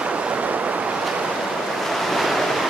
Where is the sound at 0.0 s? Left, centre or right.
Right.